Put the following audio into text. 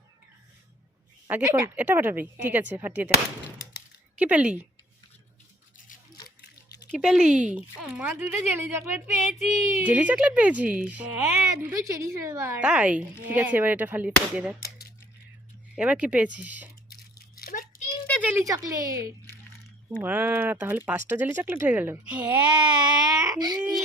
আগে কোন এটা ফাটাবি? ঠিক আছে, ফাটিয়ে দেখ। কি পেলি? কি পেলি? মা, দুটো জেলি চকলেট পেয়েছি। জেলি চকলেট পেয়েছিস? হ্যাঁ, দুটো চেরি ফ্লেভার। তাই? ঠিক আছে, এবার এটা ফাটিয়ে দেখ। এবার কি পেয়েছিস? এবার তিনটে জেলি চকলেট। মা, তাহলে পাঁচটা জেলি চকলেট হয়ে গেল। হ্যাঁ।